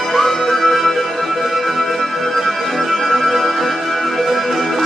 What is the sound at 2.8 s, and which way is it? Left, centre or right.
Music, centre.